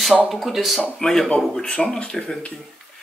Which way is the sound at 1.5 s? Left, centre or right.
Left.